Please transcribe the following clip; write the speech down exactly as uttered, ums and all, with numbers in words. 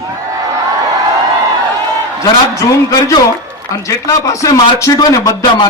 જરાક ઝૂમ કરજો અને જેટલા પાસે માર્કશીટ હોય ને બધા.